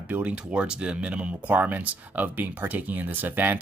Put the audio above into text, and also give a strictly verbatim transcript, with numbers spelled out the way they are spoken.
Building towards the minimum requirements of being partaking in this event.